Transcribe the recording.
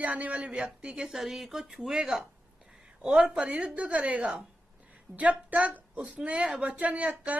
जाने वाले व्यक्ति के शरीर को छुएगा और परिरुद्ध करेगा, जब तक उसने वचन या कर्म।